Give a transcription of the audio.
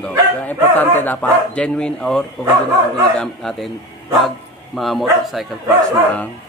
Kaya importante dapat genuine or original ang ginagamit natin pag mga motorcycle parts na ang